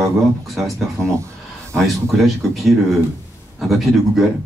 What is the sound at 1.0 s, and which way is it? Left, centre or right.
Speech, right.